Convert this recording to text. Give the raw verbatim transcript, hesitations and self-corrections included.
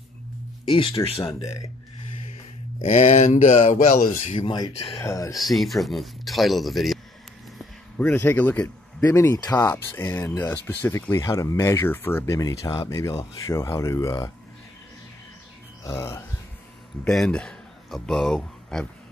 Easter Sunday. And, uh, well, as you might uh, see from the title of the video, we're gonna take a look at bimini tops and uh, specifically how to measure for a bimini top. Maybe I'll show how to uh, uh, bend a bow. I've